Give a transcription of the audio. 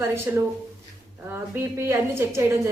పరీక్షలు, బీపీ అన్ని చెక్ చేయడం.